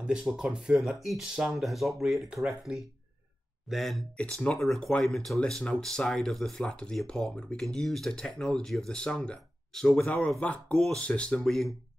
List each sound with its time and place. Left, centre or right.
0.2 s speech: centre
0.5 s speech: centre
10.0 s speech: left
11.4 s speech: centre